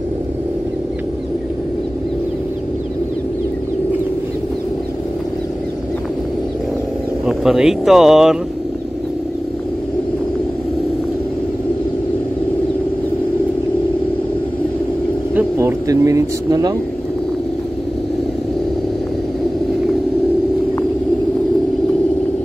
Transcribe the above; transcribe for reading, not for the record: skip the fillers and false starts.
Operator. 14 minutes na lang.